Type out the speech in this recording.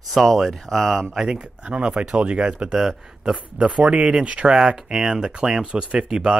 Solid. I think, I don't know if I told you guys, but the 48-inch track and the clamps was $50.